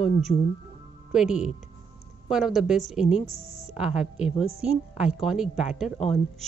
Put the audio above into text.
On June 28. One of the best innings I have ever seen. Iconic batter on.